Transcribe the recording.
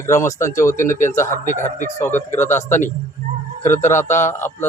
ग्रामस्थांच्या वतीनं त्यांचं हार्दिक हार्दिक स्वागत करत असताना खरं तर आता आपला.